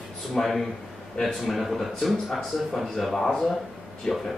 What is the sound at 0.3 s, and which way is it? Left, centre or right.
Speech, centre.